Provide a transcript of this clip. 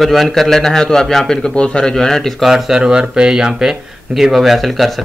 Join कर लेना है। तो आप यहाँ पे इनके बहुत सारे जो है ना डिस्कॉर्ड सर्वर पे यहाँ पे गिव अवे हासिल कर सकते।